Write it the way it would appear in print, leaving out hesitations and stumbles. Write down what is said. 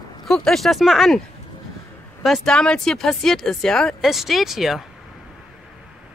Guckt euch das mal an, was damals hier passiert ist, ja? Es steht hier.